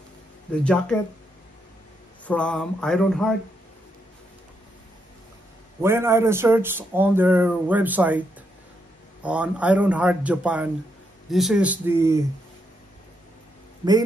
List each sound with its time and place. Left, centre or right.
0.5 s a man's voice: centre
2.2 s a man's voice: centre
5.8 s speech: centre
9.2 s a man's voice: centre